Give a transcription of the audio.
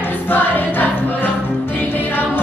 Bare derfor at Lilly.